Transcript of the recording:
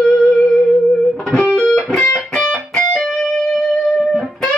(no speech)